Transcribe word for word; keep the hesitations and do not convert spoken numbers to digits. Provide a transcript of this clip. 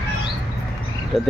এটা।